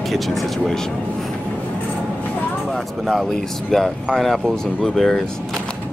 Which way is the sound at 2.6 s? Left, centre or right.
Centre.